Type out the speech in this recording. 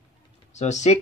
So, 6.